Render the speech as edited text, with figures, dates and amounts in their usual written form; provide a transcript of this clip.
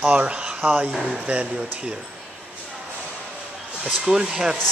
Are highly valued here. The school has